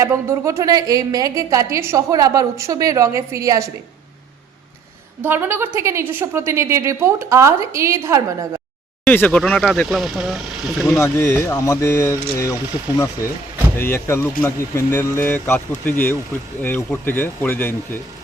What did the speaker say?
এবং দুর্ঘটনায় এই মেঘ কাটিয়ে শহর আবার উৎসবের রঙে ফিরে আসবে। ধর্মনগর থেকে নিজস্ব প্রতিনিধির রিপোর্ট, আর ই ধর্মনগর। কি হয়েছে ঘটনাটা দেখলাম আপনারা? কিছুক্ষণ আগে আমাদের এই অফিসে ফোন আছে, এই একটা লোক নাকি প্যান্ডেলে কাজ করতে গিয়ে উপর থেকে পড়ে যায় নিচে।